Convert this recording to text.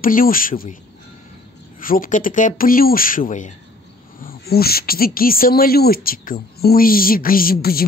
Плюшевый. Жопка такая плюшевая. Ушки такие самолетиком. Ой,